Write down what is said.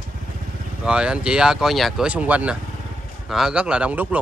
Rồi anh chị coi nhà cửa xung quanh nè. Đó, rất là đông đúc luôn.